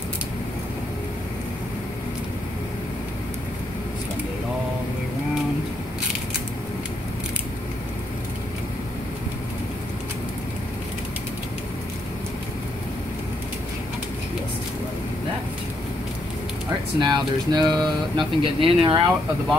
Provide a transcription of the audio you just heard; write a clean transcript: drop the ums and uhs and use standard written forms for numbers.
Just gonna get it all the way around. Just like that. All right, so now there's nothing getting in or out of the box.